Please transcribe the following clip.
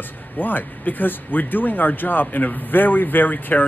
Why? Because we're doing our job in a very, very caring